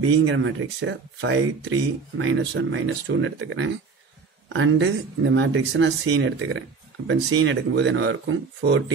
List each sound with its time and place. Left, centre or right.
0.0 s speech: right